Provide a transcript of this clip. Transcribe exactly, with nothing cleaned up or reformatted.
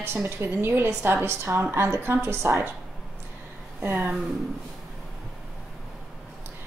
Between the newly established town and the countryside. Um,